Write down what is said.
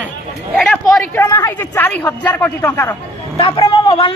ଏଇଟା ପରିକ୍ରମା ହେଇଛି 4000 କୋଟି ଟଙ୍କାର। ତାପରେ ମୋ ମୋବାଇଲ।